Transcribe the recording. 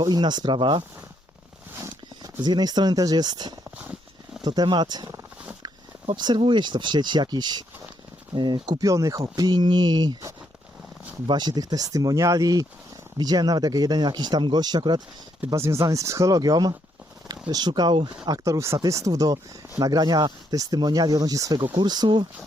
Inna sprawa. Z jednej strony też jest to temat, obserwuje się to w sieci jakichś kupionych opinii, właśnie tych testymoniali. Widziałem nawet, jak jeden jakiś tam gość, akurat chyba związany z psychologią, szukał aktorów statystów do nagrania testymoniali odnośnie swojego kursu.